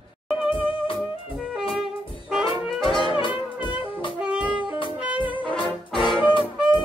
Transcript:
(no speech)